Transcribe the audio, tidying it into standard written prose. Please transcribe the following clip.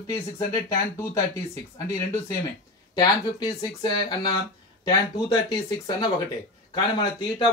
56 అంటే tan 236 అంటే ఈ రెండు సేమే. Tan 56 అన్న tan 236 అన్న ఒకటే. కానీ మన తీటా.